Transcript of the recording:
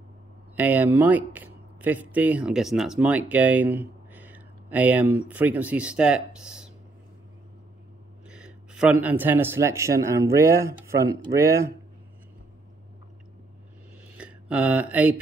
AM mic 50, I'm guessing that's mic gain, AM frequency steps, front antenna selection and rear, front, rear, AP